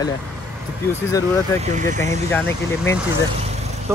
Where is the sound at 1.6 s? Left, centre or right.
Right.